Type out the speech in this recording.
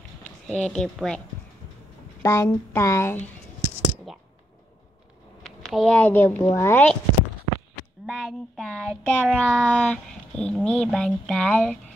Saya ada buat bantal. Sekejap. Saya ada buat bantal. Tara. Ini bantal.